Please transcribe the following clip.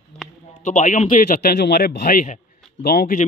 तो भाई हम तो ये चाहते हैं जो हमारे भाई है गांव की।